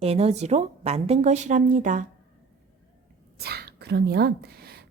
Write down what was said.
에너지로 만든 것이랍니다. 자, 그러면